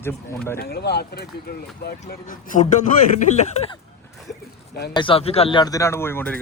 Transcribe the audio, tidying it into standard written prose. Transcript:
ഫുഡൊന്നും വരുന്നില്ല. സഫി കല്യാണത്തിനാണ് പോയിക്കൊണ്ടിരിക്കുന്നത്.